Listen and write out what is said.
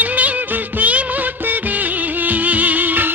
நெஞ்சில் தீ மூட்டுதே.